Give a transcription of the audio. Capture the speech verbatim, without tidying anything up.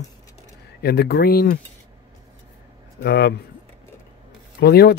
And the green, um, well, you know what?